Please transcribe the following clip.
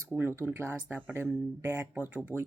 School, নতুন class, তারপরে ব্যাগপত্র, বই।